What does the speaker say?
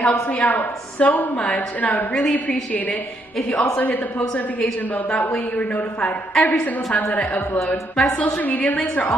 It helps me out so much, and I would really appreciate it if you also hit the post notification bell. That way you are notified every single time that I upload. My social media links are all